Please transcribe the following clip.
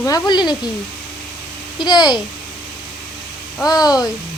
ঘুমায় পড়লি নাকি? কিরে ওই।